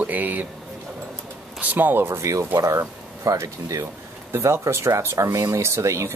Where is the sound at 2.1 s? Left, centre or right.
Right.